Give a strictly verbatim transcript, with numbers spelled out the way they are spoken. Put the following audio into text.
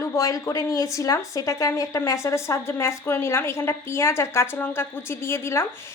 Boil করে নিয়েছিলাম, সেটাকে আমি একটা ম্যাশারের সাহায্যে ম্যাশ করে নিলাম। এখানটা পেঁয়াজ আর কাঁচা লঙ্কা কুচি দিয়ে দিলাম।